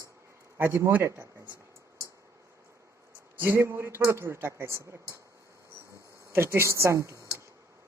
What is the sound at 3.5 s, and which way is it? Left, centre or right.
Speech, right.